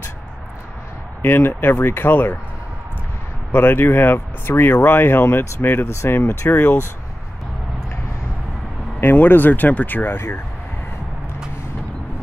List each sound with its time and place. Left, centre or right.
1.2 s speech: left
3.5 s speech: left
9.0 s speech: left